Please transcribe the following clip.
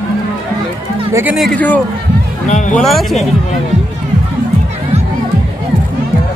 একে নিয়ে কিছু বলার আছে?